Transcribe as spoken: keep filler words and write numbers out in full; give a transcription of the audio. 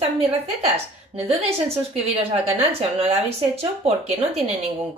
Mis recetas? No dudéis en suscribiros al canal si aún no lo habéis hecho, porque no tiene ningún